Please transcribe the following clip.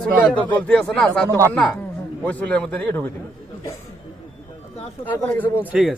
চুলে তো জ্বলতি আছে না, চার দোকান না, ওই চুলের মধ্যে নিয়ে ঢুকে দিল। ঠিক আছে।